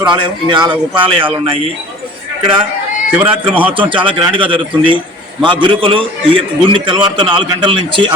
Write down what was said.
ఆలయం, ఇన్ని ఉపాలయాలు ఉన్నాయి. ఇక్కడ శివరాత్రి మహోత్సవం చాలా గ్రాండ్గా జరుగుతుంది. మా గురుకులు ఈ యొక్క గుడిని తెల్లవారుతో 4 గంటల నుంచి.